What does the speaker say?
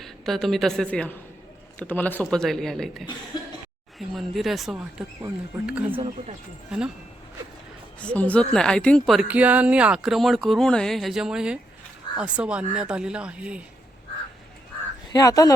तर तुम्ही तसेच या, तर तुम्हाला सोपं जाईल यायला इथे. हे मंदिर आहे असं वाटत पण नाही पटकन, है ना? समजत नाही. I think परकीयांनी आक्रमण करू नये ह्याच्यामुळे हे असं बांधण्यात आलेलं आहे. हे आता.